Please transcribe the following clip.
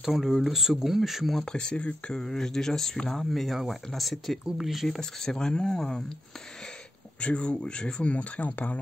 Le second, mais je suis moins pressé vu que j'ai déjà celui-là. Mais ouais, là c'était obligé parce que c'est vraiment... Je vais vous le montrer en parlant.